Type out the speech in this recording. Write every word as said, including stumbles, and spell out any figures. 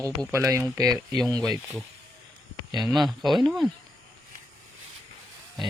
Ko po pala yung, per, yung wife ko. Yan ma, kaway naman.